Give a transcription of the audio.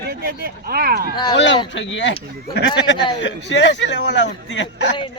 All out થઈ ગયા. છેલ્લે છેલ્લે ઓલ આઉટ થયા.